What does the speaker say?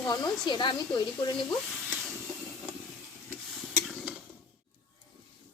ঘন ছেঁড়া আমি তৈরি করে নেব।